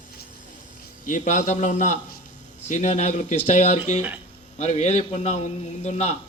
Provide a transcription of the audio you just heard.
ఈ ప్రాంతంలో ఉన్న సీనియర్ నాయకులు కిష్టయ్య గారికి, మరి వేదిక ముందున్న.